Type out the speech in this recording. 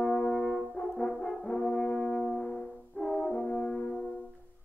(no speech)